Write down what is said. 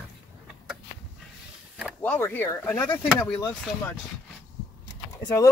While we're here, another thing that we love so much is our little